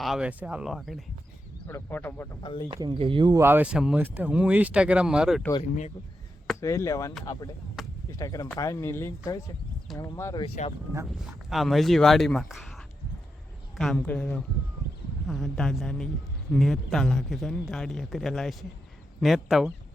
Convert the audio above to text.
આવે છે. હાલો આગળ આપણે ફોટો બોટો લઈ, કેમ કે વ્યૂ આવે છે મસ્ત. હું ઇન્સ્ટાગ્રામ મારો સ્ટોરી મેં જોઈ લેવાની. આપણે ઇન્સ્ટાગ્રામ ભાઈની લિંક હોય છે, એમાં મારો છે આપણું નામ. આમ હજી વાડીમાં કામ કરે તો આ દાદાની નેતા લાગે છે ને, દાડિયા કરેલા છે નેતા.